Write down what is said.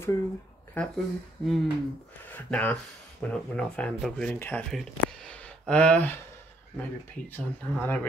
Food, cat food. Nah, we're not a fan of dog food and cat food. Maybe pizza. No, I don't really.